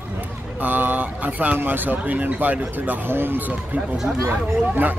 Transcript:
I found myself being invited to the homes of people who were not